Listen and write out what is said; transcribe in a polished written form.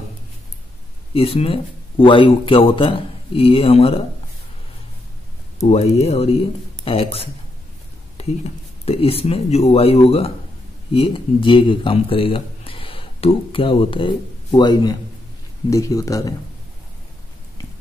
इसमें y क्या होता है, ये हमारा y है और ये x है, ठीक है। तो इसमें जो y होगा ये j के काम करेगा। तो क्या होता है y में, देखिए बता रहे हैं।